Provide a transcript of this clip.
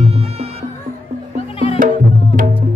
(no speech)